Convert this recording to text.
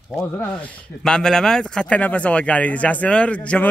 Hozir ana chiqib ketdi. Men bilaman, qayerdan nafas olganligini. Jasur jim.